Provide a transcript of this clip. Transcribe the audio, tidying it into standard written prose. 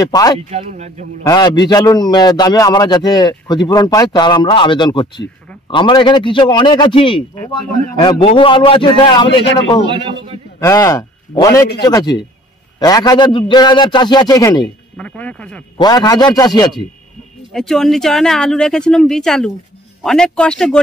পায়, হ্যাঁ, বীজ আলুর দামে আমরা যাতে ক্ষতিপূরণ পাই তার আমরা আবেদন করছি। আমরা এখানে কৃষক অনেক আছি, হ্যাঁ, বহু আলু আছে স্যার আমাদের এখানে, বহু, হ্যাঁ, অনেক কৃষক আছে, 1000 1500 চাষি আছে এখানে, কয়েক হাজার চাষি আছে। এই চণ্ডীচরণে আলু রেখেছিলাম, বীজ আলু, অনেক কষ্টে।